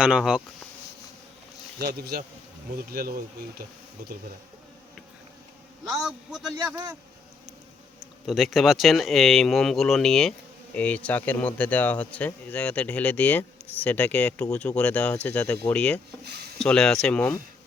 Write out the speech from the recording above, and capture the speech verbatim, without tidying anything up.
হোক। যাও তুমি যাও, মধু লিয়ে ওইটা বোতল ভরা। তো দেখতে পাচ্ছেন এই মোমগুলো নিয়ে এই চাকের মধ্যে দেওয়া হচ্ছে, এক জায়গাতে ঢেলে দিয়ে সেটাকে একটু উঁচু করে দেওয়া হচ্ছে যাতে গড়িয়ে চলে আসে মোম।